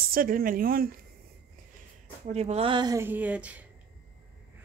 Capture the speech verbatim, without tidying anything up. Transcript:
ستة المليون، واللي بغاها هي هادي.